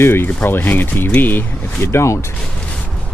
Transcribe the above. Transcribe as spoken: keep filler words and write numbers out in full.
Do, you could probably hang a T V. If you don't,